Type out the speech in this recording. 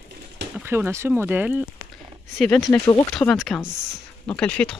Après on a ce modèle, c'est 29,95 €. Donc elle fait